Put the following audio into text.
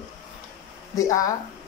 They are.